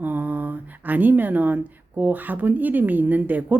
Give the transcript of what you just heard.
아니면은 그 화분 이름이 있는데.